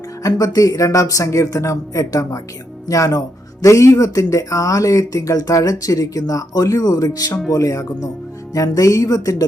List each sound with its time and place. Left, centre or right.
0.2 s speech: left
7.5 s speech: left